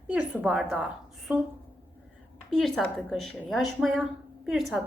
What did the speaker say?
1 su bardağı su, 1 tatlı kaşığı yaş maya, 1 tatlı